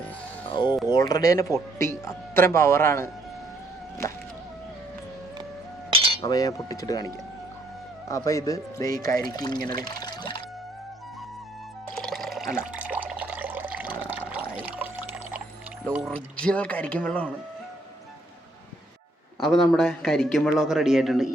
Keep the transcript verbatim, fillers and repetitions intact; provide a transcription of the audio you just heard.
ഓ, already തന്നെ പൊട്ടി, അത്രയും പവറാണ്. അപ്പോൾ ഞാൻ പൊട്ടിച്ചിട്ട് കാണിക്കാം. അപ്പോൾ ഇത് ദേ ഈ കരിക്ക് ഇങ്ങനെ ദേ. കണ്ടാ, ഒറിജിനൽ കരിക്കും വെള്ളമാണ്. അപ്പോൾ നമ്മുടെ കരിക്കും വെള്ളമൊക്കെ റെഡി ആയിട്ടുണ്ട്.